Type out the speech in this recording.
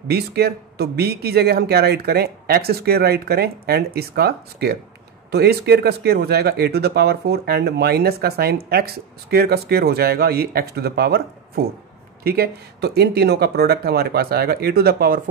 B square. तो B की जगह हम क्या राइट करें, x square right करें एंड इसका स्क्वायर। तो ए स्क्वायर का स्क्वायर हो जाएगा a to the power 4 and minus का sign x square का स्क्वायर हो जाएगा ये x to the power 4, ठीक है। तो इन तीनों का प्रोडक्ट हमारे पास आएगा a to the power 4।